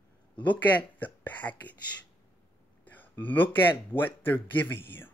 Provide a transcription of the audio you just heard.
Look at the package. Look at what they're giving you.